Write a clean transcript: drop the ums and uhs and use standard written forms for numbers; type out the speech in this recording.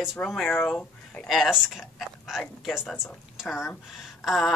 It's Romero-esque. I guess that's a term.